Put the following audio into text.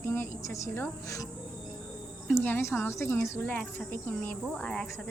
দিনের ইচ্ছা ছিল যে আমি সমস্ত জিনিসগুলো একসাথে কিনে নেবো আর একসাথে।